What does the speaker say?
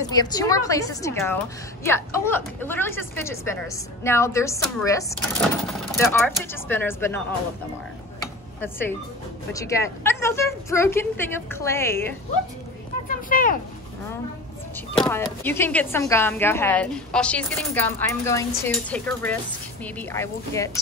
We have two more places to go. Yeah, oh look, it literally says fidget spinners. Now there's some risk. There are fidget spinners, but not all of them are. Let's see what you get. Another broken thing of clay. What? That's unfair. Well, that's what you got. You can get some gum, go ahead. While she's getting gum, I'm going to take a risk. Maybe I will get